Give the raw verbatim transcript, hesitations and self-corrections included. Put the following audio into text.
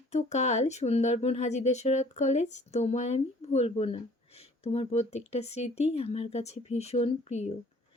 তো কাল সুন্দরবন হাজী দশরথ কলেজ, তোমায় আমি ভুলবো না। তোমার প্রত্যেকটা স্মৃতি আমার কাছে ভীষণ প্রিয়।